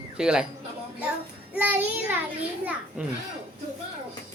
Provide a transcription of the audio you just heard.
ชื่ออะไร ลาลีลาลีลา อืม